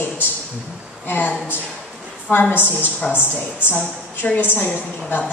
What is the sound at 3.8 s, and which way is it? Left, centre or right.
A woman's voice, left.